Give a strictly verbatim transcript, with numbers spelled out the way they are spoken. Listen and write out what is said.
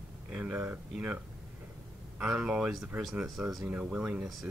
And, uh, you know, I'm always the person that says, you know, willingness